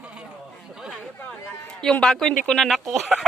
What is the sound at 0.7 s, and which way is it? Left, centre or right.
Chatter, centre.